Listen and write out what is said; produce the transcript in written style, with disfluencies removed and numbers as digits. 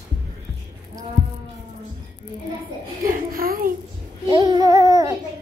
And that's it. Hi.